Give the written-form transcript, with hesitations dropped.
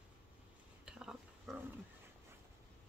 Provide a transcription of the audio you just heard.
Top from.